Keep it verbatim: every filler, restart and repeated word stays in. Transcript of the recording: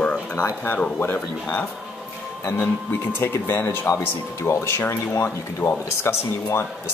Or an iPad or whatever you have. And then we can take advantage. Obviously, you can do all the sharing you want, you can do all the discussing you want. The